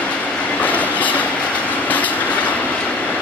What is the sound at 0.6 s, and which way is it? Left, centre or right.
Train, left.